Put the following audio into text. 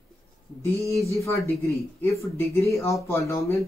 DEG for degree. If degree of polynomial